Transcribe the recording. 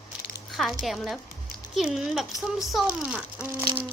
ค่ะแกะมาแล้วกลิ่นมันแบบส้มๆอ่ะ